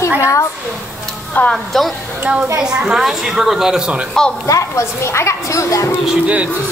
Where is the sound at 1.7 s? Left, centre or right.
Centre.